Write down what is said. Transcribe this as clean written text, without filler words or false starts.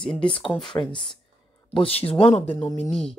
In this conference, but she's one of the nominees.